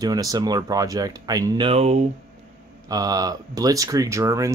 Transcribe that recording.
Doing a similar project. I know Blitzkrieg Germans.